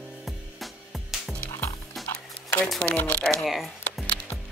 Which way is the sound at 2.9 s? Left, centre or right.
Left.